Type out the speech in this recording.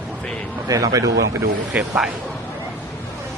บุฟเฟ่ โอเค ลองไปดูลองไปดูโอเคไป